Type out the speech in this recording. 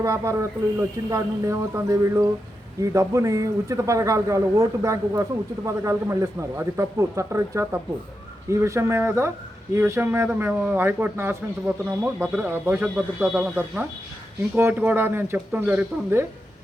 వ్యాపారవేత్తలు వీళ్ళు వచ్చిన కాడి నుండి ఏమవుతుంది, వీళ్ళు ఈ డబ్బుని ఉచిత పథకాలకి, వాళ్ళు ఓటు బ్యాంకు కోసం ఉచిత పథకాలకి మళ్ళిస్తున్నారు. అది తప్పు, చట్టరీత్యా తప్పు. ఈ విషయం మీద మేము హైకోర్టును ఆశ్రయించబోతున్నాము భవిష్యత్ భద్రతా దళం తరఫున. ఇంకోటి కూడా నేను చెప్తాం జరుగుతుంది.